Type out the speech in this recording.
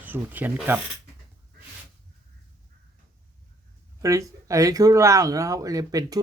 สูตรเขียนกลับ อันนี้ชุดล่างนะครับอันนี้เป็นชุด